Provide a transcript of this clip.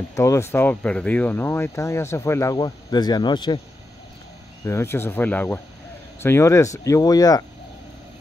Todo estaba perdido, ¿no? Ahí está, ya se fue el agua. Desde anoche. Desde anoche se fue el agua. Señores, yo voy a...